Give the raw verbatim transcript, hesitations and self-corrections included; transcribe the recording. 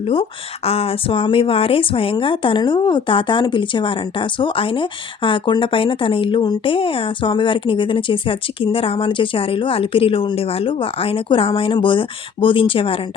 ఆ స్వామివారే స్వయంగా తనను తాత అని పిలిచేవారంట. సో ఆయన కొండపైన తన ఇల్లు ఉంటే ఆ స్వామివారికి నివేదన చేసి వచ్చి కింద రామానుజాచార్యులు అలిపిరిలో ఉండేవాళ్ళు. ఆయనకు రామాయణం బోధ బోధించేవారంట.